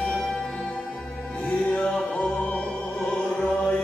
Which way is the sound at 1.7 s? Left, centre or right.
Centre.